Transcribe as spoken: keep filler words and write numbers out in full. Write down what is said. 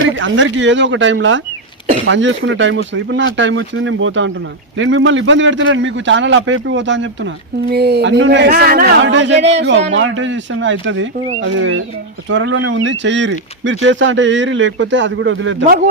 అందరికి ఏదో ఒక టైంలో పని చేసుకునే టైం వస్తుంది. ఇప్పుడు నాకు టైం వచ్చింది, నేను పోతా అంటున్నా. నేను మిమ్మల్ని ఇబ్బంది పెడతలేను, మీకు ఛానల్ అప్పేపి పోతా అని చెప్తున్నా. అన్ని ఉన్నాయి. మానిటైజేషన్ ఇగో మానిటైజేషన్ అవుతుంది, అది త్వరలోనే ఉంది. చెయ్యిరి, మీరు చేస్తా అంటే చెయ్యిరి, లేకపోతే అది కూడా వదిలేద్దాం.